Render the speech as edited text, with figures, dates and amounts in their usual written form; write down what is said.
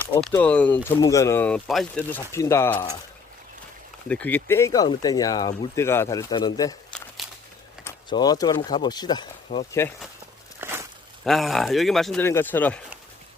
어떤 전문가는 빠질 때도 잡힌다. 근데 그게 때가 어느 때냐, 물때가 다르다는데 저쪽으로 한번 가봅시다. 오케이. 아, 여기 말씀드린 것처럼.